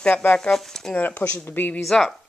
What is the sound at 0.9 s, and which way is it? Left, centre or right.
Speech, left.